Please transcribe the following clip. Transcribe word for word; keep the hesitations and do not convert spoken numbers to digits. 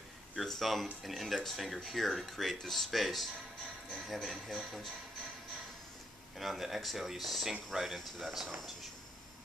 Your thumb and index finger here to create this space. And have an inhale, please. And on the exhale, you sink right into that soft tissue.